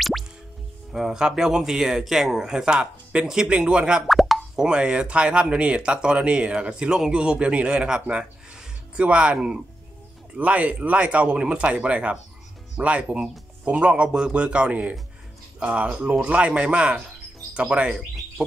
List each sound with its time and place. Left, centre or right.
0.9 s speech: centre
4.1 s speech: centre